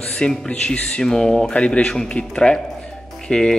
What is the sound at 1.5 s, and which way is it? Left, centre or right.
Speech, left.